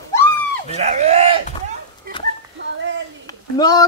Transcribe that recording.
¡Mira, ve! No.